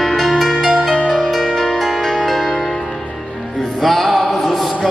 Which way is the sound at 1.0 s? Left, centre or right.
Right.